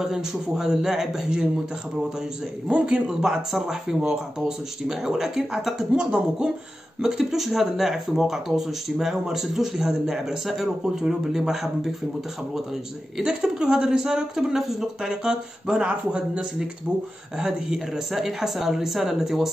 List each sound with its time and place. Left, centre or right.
0.0 s speech: centre
2.7 s speech: centre
13.2 s speech: centre